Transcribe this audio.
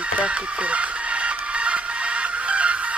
Tactical.